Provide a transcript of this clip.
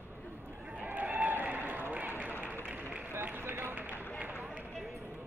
30 seconds.